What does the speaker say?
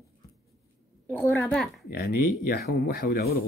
الغرباء. يعني يحوم حوله.